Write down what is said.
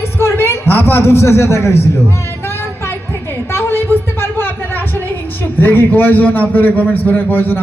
করবেন। হাপা দুপসাসিয়া দেখা হয়েছিল। হ্যাঁ, নয়ন পার্ক থেকে, তাহলেই বুঝতে পারবো আপনারা আসলে হিংসুক। দেখি কয়জন আপনারা কমেন্টস করে, কয়জন।